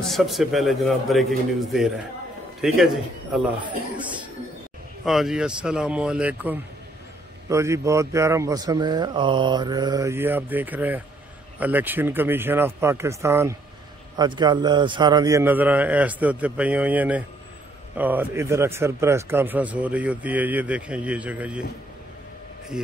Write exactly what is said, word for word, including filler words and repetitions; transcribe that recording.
सबसे पहले जनाब ब्रेकिंग न्यूज़ दे रहा है। ठीक है जी, अल्लाह हाफिज़। हाँ जी, अस्सलाम वालेकुम। तो जी बहुत प्यारा मौसम है और ये आप देख रहे हैं election commission of Pakistan. आजकल ਸਾਰਿਆਂ ਦੀਆਂ ਨਜ਼ਰਾਂ ਇਸ ਦੇ ਉੱਤੇ ਪਈਆਂ ਹੋਈਆਂ ਨੇ और इधर अक्सर प्रेस कॉन्फ्रेंस हो रही होती है। ये देखें, ये जगह ये।